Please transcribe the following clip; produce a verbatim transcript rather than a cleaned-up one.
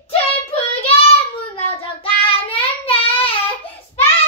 슬프게 무너져가는데.